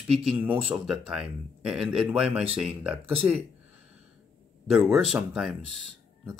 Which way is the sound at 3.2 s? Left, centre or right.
Right.